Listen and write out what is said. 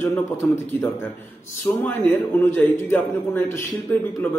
জন্য প্রথমত কি দরকার? শ্রম আইনের অনুযায়ী যদি আপনি কোনো একটা শিল্পের বিপ্লবের